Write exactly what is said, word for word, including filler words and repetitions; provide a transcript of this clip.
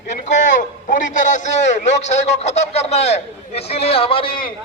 इनको पूरी तरह से लोकशाही को खत्म करना है। इसीलिए हमारी।